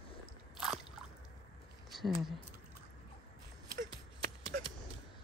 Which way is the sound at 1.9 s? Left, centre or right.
Centre.